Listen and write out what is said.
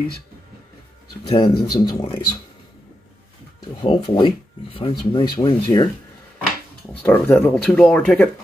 Some 10s and some 20s. So hopefully we can find some nice wins here. We'll start with that little $2 ticket.